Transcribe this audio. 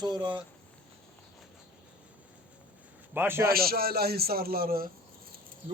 Sonra Başyayla. Başyayla Hisarları.